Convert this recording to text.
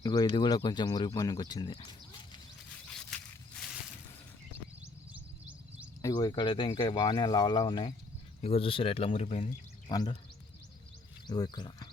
ఇగో ఇది కూడా కొంచెం మురిగిపోనికి వచ్చింది. ఇగో ఇక్కడైతే ఇంకా బాగానే లావలా ఉన్నాయి. ఇగో చూసారు ఎట్లా మురిగిపోయింది పండు. ఇగో ఇక్కడ.